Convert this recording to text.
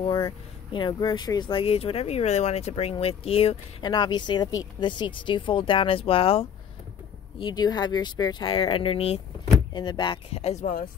For, you know, groceries, luggage, whatever you really wanted to bring with you. And obviously the seats do fold down as well. You do have your spare tire underneath in the back as well as